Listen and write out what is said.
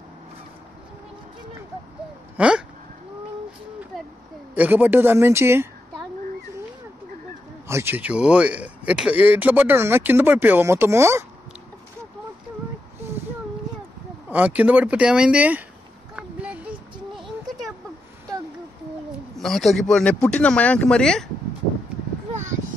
ఎక్కడ పడ్డావు దాని నుంచి? అయ్యో, ఎట్లా ఎట్లా పడ్డాడు అన్న? కింద పడిపోయావా మొత్తము? కింద పడిపోతే ఏమైంది? నా తగ్గిపో. నొప్పి పుట్టిందా మయాంక్ మరి?